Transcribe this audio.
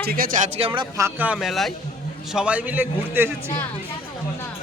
ঠিক আছে, আজকে আমরা ফাঁকা মেলায় সবাই মিলে ঘুরতে এসেছি।